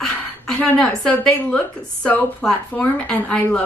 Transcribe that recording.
I don't know. So they look so platform and I love